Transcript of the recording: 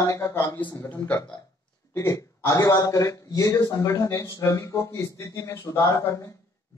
का काम ये संगठन करता है। ठीक है, आगे बात करें, ये जो संगठन है श्रमिकों की स्थिति में सुधार करने,